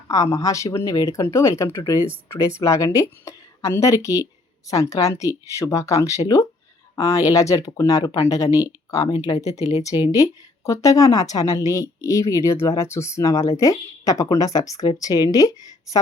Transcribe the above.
ఆ మహాశివుణ్ణి వేడుకుంటూ welcome to today's vlog అండి. అందరికీ సంక్రాంతి శుభాకాంక్షలు. ఎలా జరుపుకున్నారు పండగని కామెంట్లో అయితే తెలియచేయండి. కొత్తగా నా ఛానల్ని ఈ వీడియో ద్వారా చూస్తున్న వాళ్ళైతే తప్పకుండా సబ్స్క్రైబ్ చేయండి.